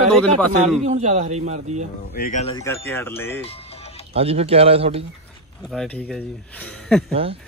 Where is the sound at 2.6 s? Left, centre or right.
Centre.